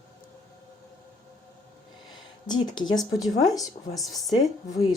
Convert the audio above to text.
Дітки, я сподіваюсь, у вас все вийшло.